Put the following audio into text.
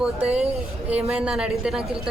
పోతే ఏమైందని అడిగితే నాకు.